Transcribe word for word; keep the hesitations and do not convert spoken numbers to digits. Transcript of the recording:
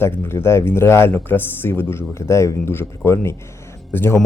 Так він виглядає, він реально красиво дуже виглядає, він дуже прикольний. З нього.